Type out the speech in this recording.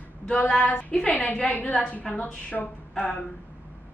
Dollars. If you're in Nigeria, you know that you cannot shop.